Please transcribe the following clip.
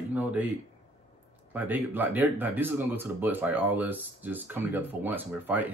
You know, they're like this is gonna go to the Bucks. Like all us just come together for once and we're fighting.